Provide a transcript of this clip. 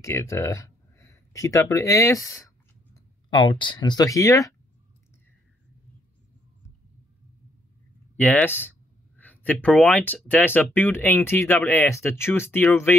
Get the TWS out. And so here, yes, they provide, there's a built-in TWS, the TruSteel V